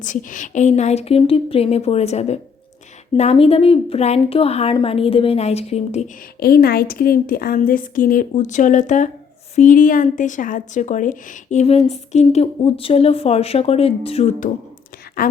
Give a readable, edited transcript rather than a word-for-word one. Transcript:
এই নাইট ক্রিমটি প্রেমে পড়ে যাবে। নামি দামি ব্র্যান্ডকেও হার মানিয়ে দেবে নাইট ক্রিমটি। এই নাইট ক্রিমটি আমাদের স্কিনের উজ্জ্বলতা ফিরিয়ে আনতে সাহায্য করে, ইভেন স্কিনকে উজ্জ্বল ও ফর্সা করে দ্রুত।